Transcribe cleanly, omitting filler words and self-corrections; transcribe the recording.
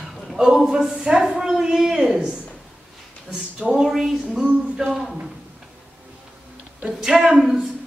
Over several years, the stories moved on. The Thames